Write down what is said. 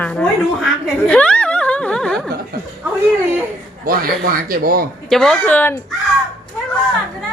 โอ้ยหนูหักเลย เอาอีหลี บ่หักบ่หักเจ๊โบ จะโบคืน ไม่